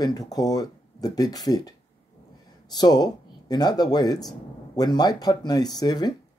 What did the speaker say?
To call the big feet. So, in other words, when my partner is serving,